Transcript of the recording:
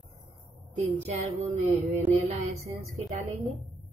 3-4 बूंद vanilla essence की डालेंगे।